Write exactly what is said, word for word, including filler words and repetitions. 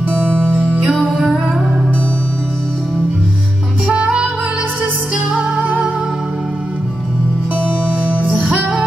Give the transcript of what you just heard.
Your world, I'm powerless to stop. The